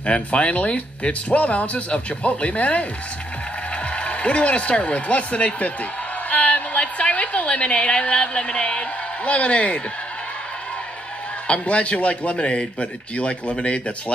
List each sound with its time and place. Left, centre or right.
0.0 s speech: left
3.9 s speech: left
6.3 s a sound: left
11.4 s speech: left